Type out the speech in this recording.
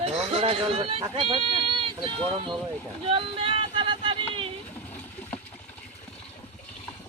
নোংরা জল থাকে তাহলে গরম হবে এটা। জল দে তাড়াতাড়ি।